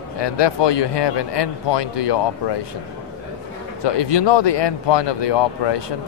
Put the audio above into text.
And therefore you have an endpoint to your operation. So if you know the endpoint of the operation,